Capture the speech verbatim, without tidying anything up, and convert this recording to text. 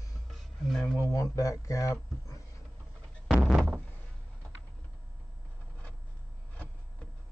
And then we'll want that gap.